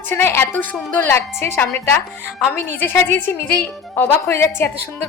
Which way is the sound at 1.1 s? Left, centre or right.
Left.